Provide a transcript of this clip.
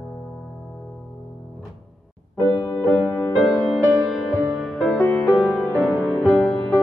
(no speech)